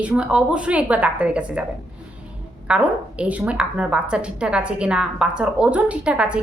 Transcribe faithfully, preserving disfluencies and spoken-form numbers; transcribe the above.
এই সময় অবশ্যই একবার ডাক্তারের কাছে যাবেন, কারণ এই সময় আপনার বাচ্চা ঠিকঠাক আছে কিনা, বাচ্চার ওজন ঠিকঠাক আছে।